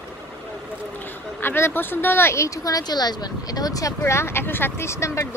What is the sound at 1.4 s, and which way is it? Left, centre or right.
Speech, left.